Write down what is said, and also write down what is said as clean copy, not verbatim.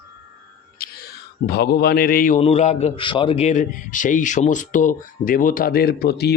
ভগবানের এই অনুরাগ স্বর্গের সেই সমস্ত দেবতাদের প্রতি।